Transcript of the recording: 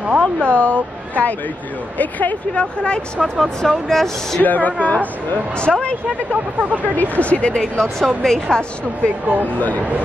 Hallo. Kijk, ik geef je wel gelijk, schat, want zo'n super... Zo eentje heb ik dan bijvoorbeeld weer niet gezien in Nederland. Zo'n mega snoepwinkel.